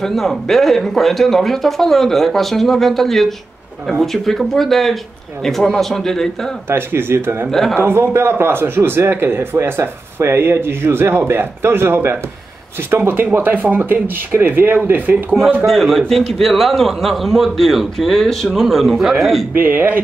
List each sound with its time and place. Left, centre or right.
0.0 s a man's voice: centre
6.7 s speech: right
15.6 s speech: centre
19.5 s speech: right